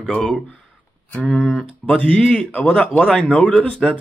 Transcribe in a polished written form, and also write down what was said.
Ago. But what I noticed that